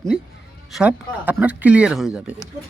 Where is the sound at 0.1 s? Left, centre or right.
Centre.